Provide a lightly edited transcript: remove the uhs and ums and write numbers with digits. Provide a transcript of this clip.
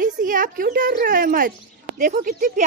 सी, आप क्यों डर रहे हो अहमद? देखो कितनी।